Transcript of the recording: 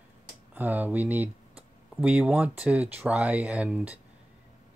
We want to try and